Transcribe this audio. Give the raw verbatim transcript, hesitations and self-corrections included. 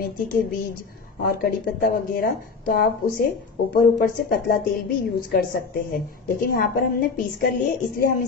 मेथी के बीज और कड़ी पत्ता वगैरह, तो आप उसे ऊपर ऊपर से पतला तेल भी यूज़ कर सकते हैं। लेकिन यहाँ पर हमने पीस कर लिए, इसलिए हम।